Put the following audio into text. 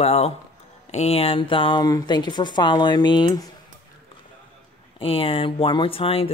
Well. And thank you for following me. And one more time,